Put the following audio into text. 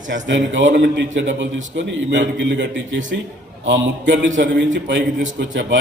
నేను గవర్నమెంట్ ఇచ్చే డబ్బులు తీసుకొని ఇమీడియట్ ఇల్లు కట్టించేసి ఆ ముగ్గురిని చదివించి పైకి తీసుకొచ్చే.